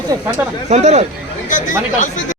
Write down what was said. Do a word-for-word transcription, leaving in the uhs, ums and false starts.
సంతన.